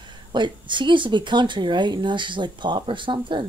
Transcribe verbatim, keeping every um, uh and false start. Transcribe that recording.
Wait, she used to be country, right? And now she's like pop or something.